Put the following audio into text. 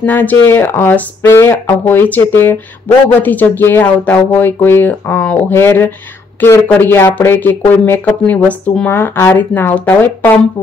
જે સ્પ્રે હોય છે તે બહુ બધી જગ્યાએ આવતા હોય. કોઈ હેર કેર કરીએ આપણે કે કોઈ મેકઅપની વસ્તુમાં આ રીતના આવતા હોય પંપ.